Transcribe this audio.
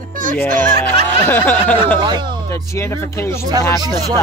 Yeah. You're right. The Janification has to stop.